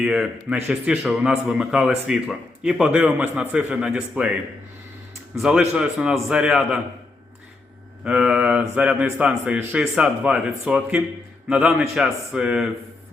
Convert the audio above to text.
Найчастіше у нас вимикали світло. І подивимось на цифри на дисплеї. Залишилось у нас зарядної станції 62%. На даний час.